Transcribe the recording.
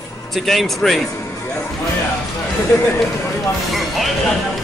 To game 3.